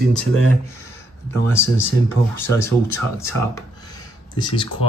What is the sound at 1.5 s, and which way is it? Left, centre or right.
Speech, centre.